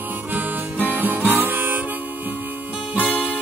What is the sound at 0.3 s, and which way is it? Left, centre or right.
Music, right.